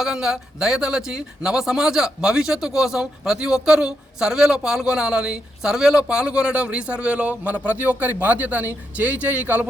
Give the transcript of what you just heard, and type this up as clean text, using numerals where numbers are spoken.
భాగంగా దయతలచి నవ సమాజ భవిష్యత్తు కోసం ప్రతి ఒక్కరూ సర్వేలో పాల్గొనాలని, సర్వేలో పాల్గొనడం రీసర్వేలో మన ప్రతి ఒక్కరి బాధ్యత అని చేయి చేయి కలుపు.